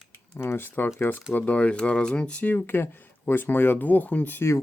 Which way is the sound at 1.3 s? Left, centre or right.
Left.